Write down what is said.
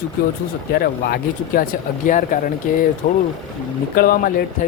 ચૂક્યો છું. અત્યારે વાગી ચૂક્યા છે 11, કારણ કે થોડું નીકળવામાં લેટ થઈ.